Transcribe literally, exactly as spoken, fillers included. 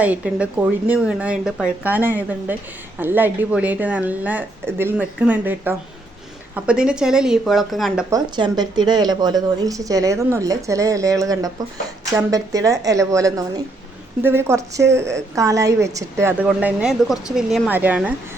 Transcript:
ആയിട്ടുണ്ട്, കൊഴിഞ്ഞ് വീണതുണ്ട്, പഴുക്കാനായതുണ്ട്. നല്ല അടിപൊളിയായിട്ട് നല്ല ഇതിൽ നിൽക്കുന്നുണ്ട് കേട്ടോ. അപ്പോൾ ഇതിന്റെ ചില ലീഫുകളൊക്കെ കണ്ടപ്പോൾ ചെമ്പരത്തിയുടെ ഇല പോലെ തോന്നി. പക്ഷെ ചിലതൊന്നുമില്ല, ചില ഇലകൾ കണ്ടപ്പോൾ ചെമ്പരത്തിയുടെ ഇല പോലെ തോന്നി. ഇത് ഇവർ കുറച്ച് കാലമായി വെച്ചിട്ട് അതുകൊണ്ട് തന്നെ ഇത് കുറച്ച് വലിയ മരമാണ്.